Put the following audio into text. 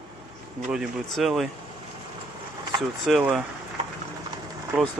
Вроде бы целый. Все целое. Просто.